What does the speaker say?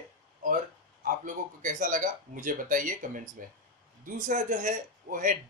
और आप लोगों को कैसा लगा मुझे बताइए कमेंट्स में। दूसरा जो है वो है।